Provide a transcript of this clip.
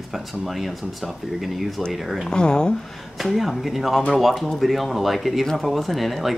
Spent some money on some stuff that you're going to use later, and you know. So yeah, I'm going to watch the whole video. I'm going to like it, even if I wasn't in it.